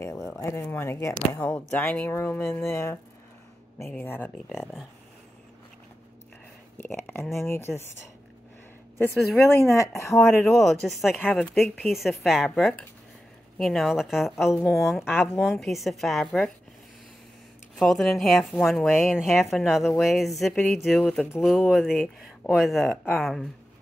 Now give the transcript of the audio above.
A little. I didn't want to get my whole dining room in there. Maybe that'll be better. Yeah, and then you just, this was really not hard at all. Just like have a big piece of fabric, you know, like a long, oblong piece of fabric. Fold it in half one way and half another way. Zippity-doo with the glue or the